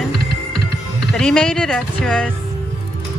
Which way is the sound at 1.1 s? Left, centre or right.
Centre.